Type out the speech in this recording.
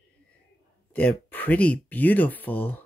They're pretty beautiful.